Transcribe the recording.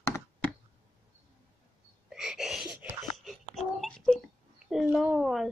LOL.